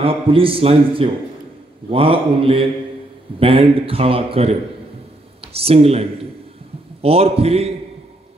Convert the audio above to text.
Police line थियो, वहाँ उनले बैंड खड़ा कर्यो सिंगल। और फिर।